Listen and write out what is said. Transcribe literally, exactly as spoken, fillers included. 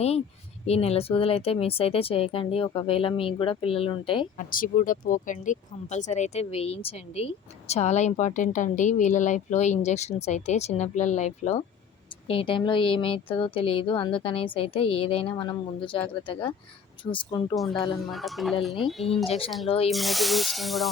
ఈ నెల సూదులు అయితే మిస్ అయితే చేయకండి. ఒకవేళ మీకు కూడా పిల్లలు ఉంటే మర్చి కూడా పోకండి, కంపల్సరీ అయితే వేయించండి. చాలా ఇంపార్టెంట్ అండి వీళ్ళ లైఫ్లో ఇంజెక్షన్స్ అయితే. చిన్నపిల్లల లైఫ్లో ఏ టైంలో ఏమవుతుందో తెలియదు. అందుకనేసి అయితే ఏదైనా మనం ముందు జాగ్రత్తగా చూసుకుంటూ ఉండాలన్నమాట పిల్లల్ని. ఈ ఇంజక్షన్లో ఇమ్యూనిటీ బూస్టింగ్ కూడా.